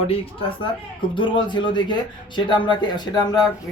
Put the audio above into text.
Body structure খুব দুর্বল ছিল দেখে সেটা আমরা।